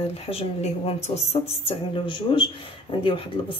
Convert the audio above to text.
الحجم اللي هو متوسط استعملوا جوج. عندي واحد البصله.